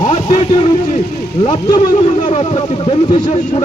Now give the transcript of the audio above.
RDT నుంచి లబ్ధి పొందుతున్నారో ప్రతి బెనిఫిషియరీస్ కూడా.